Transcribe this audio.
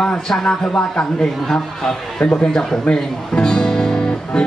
ชาติหน้าค่อยว่ากันเองครับ เป็นบทเพลงจากผมเอง